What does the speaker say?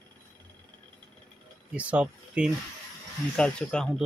ये सब पिन निकाल चुका हूँ।